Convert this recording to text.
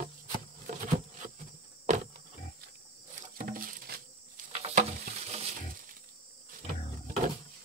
(no speech)